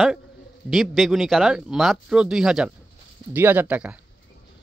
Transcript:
Deep বেগুনি colour, মাত্র 2000 টাকা।